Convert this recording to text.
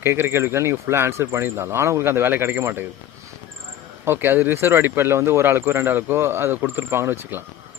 கேட்குற கேள்விக்கெல்லாம் நீங்கள் ஃபுல்லாக ஆன்சர் பண்ணியிருந்தாலும், ஆனால் உங்களுக்கு அந்த வேலை கிடைக்க மாட்டேங்குது. ஓகே, அது ரிசர்வ் அடிப்படையில் வந்து ஒரு ஆளுக்கோ ரெண்டு ஆளுக்கோ அதை கொடுத்துருப்பாங்கன்னு வச்சுக்கலாம்.